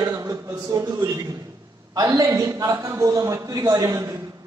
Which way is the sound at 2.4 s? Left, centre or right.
Right.